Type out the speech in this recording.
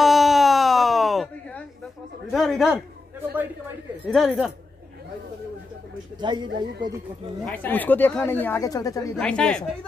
इधर इधर इधर इधर जाइए जाइए, कोई दिक्कत नहीं है, उसको देखना नहीं है, आगे चलते चलिए।